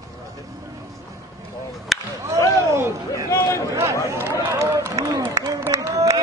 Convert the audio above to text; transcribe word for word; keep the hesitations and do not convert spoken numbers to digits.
Oh!